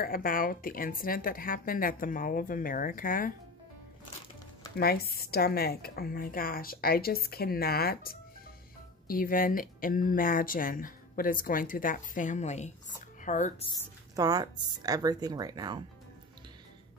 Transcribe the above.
About the incident that happened at the Mall of America. My stomach, oh my gosh, I just cannot even imagine what is going through that family's hearts, thoughts, everything right now.